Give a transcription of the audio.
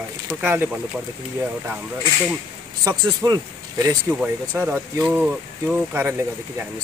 एक प्रकारले भन्नुपर्दाखेरि यो एउटा हाम्रो एकदम सक्सेसफुल रेस्क्यु भएको छ र त्यो कारणले गर्दाखेरि हामी।